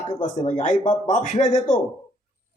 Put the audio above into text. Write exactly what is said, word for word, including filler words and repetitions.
ताकद असते बाई. आई बाप बाप शिव्या देतो.